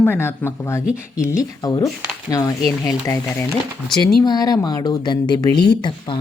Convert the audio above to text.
ವಿಡಂಬನಾತ್ಮಕವಾಗಿ ಇಲ್ಲಿ ಅವರು ಏನು ಹೇಳ್ತಾ ಇದ್ದಾರೆ ಅಂದರೆ, ಜನಿವಾರ ಮಾಡೋ ದಂಧೆ ಬೆಳೀತಪ್ಪ.